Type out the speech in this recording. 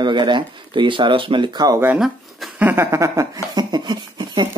वगैरह हैं, तो ये सारा उसमें लिखा होगा, है ना।